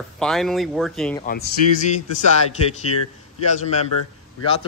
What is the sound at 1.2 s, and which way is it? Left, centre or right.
Speech, left.